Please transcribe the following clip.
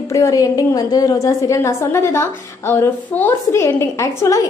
இப்படி ஒரு எண்டிங் வந்து ரோஜா சீரியல். நான் சொன்னது தான் ஒரு ஃபோர்ஸ்டு எண்டிங். ஆக்சுவலாக.